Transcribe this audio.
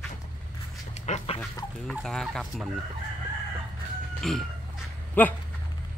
Tướng ta cặp mình.